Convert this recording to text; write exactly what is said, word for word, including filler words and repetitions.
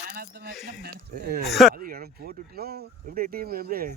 அது எனக்கு போட்டுட்டோம். எப்படி டீம் எப்படி?